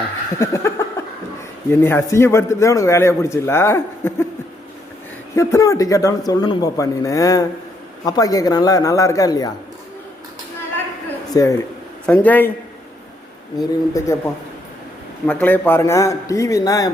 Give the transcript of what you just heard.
என்னை அசிங்கப்படுத்திட்டு தான் உனக்கு வேலையை பிடிச்சில்ல. எத்தனை வாட்டி கேட்டாலும் சொல்லணும் பாப்பா நீனு. அப்பா கேட்குறான்ல, நல்லா இருக்கா இல்லையா? சரி சஞ்சய், நீ கேட்போம். மக்களே பாருங்கள், டிவின்னா என்.